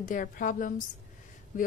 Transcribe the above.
Their problems. We